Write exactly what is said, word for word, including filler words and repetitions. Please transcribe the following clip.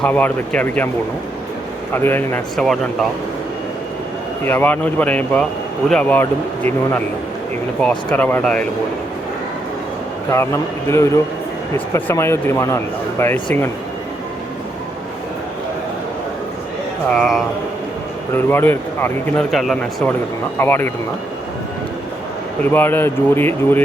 Award പ്രഖ്യാപിക്കാൻ പോകുന്നു. അത് കഴിഞ്ഞ് നാഷണൽ അവാർഡ് ഉണ്ടാവും. ഈ അവാർഡിനെ കുറിച്ച് പറയുമ്പോൾ ഒരു അവാർഡും ജെന്യൂൻ അല്ല, ഈവനിപ്പോൾ ഓസ്കർ അവാർഡായാലും പോലും. കാരണം ഇതിലൊരു നിഷ്പക്ഷമായ ഒരു തീരുമാനമല്ല, ഒരു ബയസിങ് ഉണ്ട്. ഇവിടെ ഒരുപാട് പേർക്ക് അർഹിക്കുന്നവർക്കല്ല നാഷണൽ അവാർഡ് കിട്ടുന്ന അവാർഡ് കിട്ടുന്ന ഒരുപാട് ജൂറി ജൂറി.